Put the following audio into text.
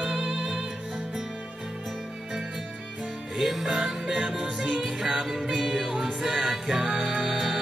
Im Bann der Musik haben wir uns erkannt.